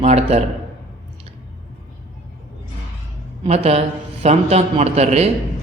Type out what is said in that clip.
ಮಾಡ್ತಾರೆ. ಮತ್ತು ಸಂತ ಅಂತ ಮಾಡ್ತಾರೆ ರೀ.